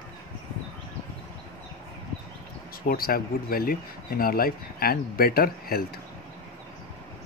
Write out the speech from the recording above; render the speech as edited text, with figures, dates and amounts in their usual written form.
Sports have good value in our life and better health.